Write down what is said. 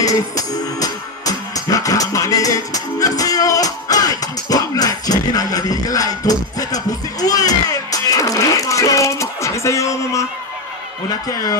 You can't manage. You see you, hey, pop like chicken and your nigga like to set a pussy. Wait. You say yo mama, would I carry?